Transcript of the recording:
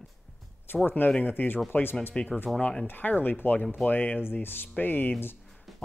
It's worth noting that these replacement speakers were not entirely plug and play, as the spades